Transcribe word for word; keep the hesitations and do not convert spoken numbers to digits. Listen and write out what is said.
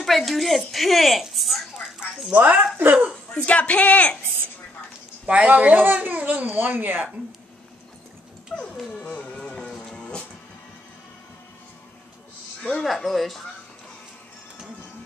Gingerbread dude has pants. What? He's got pants. Why is there no... Well, hasn't even done one yet. What is that noise?